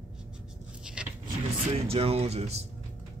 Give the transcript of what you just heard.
As you can see, Jones is